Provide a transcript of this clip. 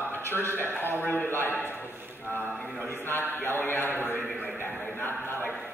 A church that Paul really liked. He's not yelling at them or anything like that, right? Not like